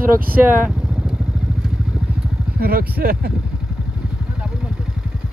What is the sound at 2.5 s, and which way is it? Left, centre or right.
Speech, right.